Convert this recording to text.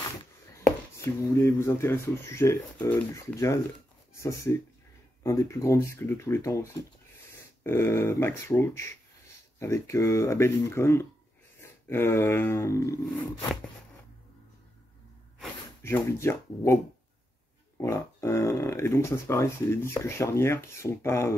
Si vous voulez vous intéresser au sujet du free jazz, ça c'est un des plus grands disques de tous les temps aussi. Max Roach avec Abbey Lincoln. J'ai envie de dire wow. Voilà. Et donc ça c'est pareil, c'est des disques charnières qui sont pas.